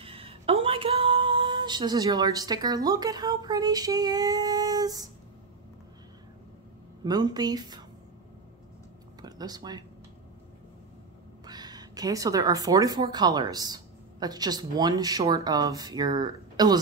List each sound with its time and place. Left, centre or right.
0.0 s a sound: right
7.1 s speech: centre
9.2 s speech: centre
11.4 s a woman's voice: centre